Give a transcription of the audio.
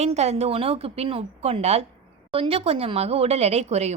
தேன் கலந்து உணவுக்கு பின் உட்கொண்டால் கொஞ்சம் கொஞ்சமாக உடல் எடை குறையும்.